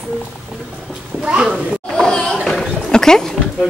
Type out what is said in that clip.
Okay.